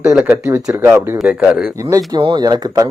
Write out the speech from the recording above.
மூட்டையில கட்டி வச்சிருக்கா அப்படின்னு கேட்காரு. இன்னைக்கும் எனக்கு தங்க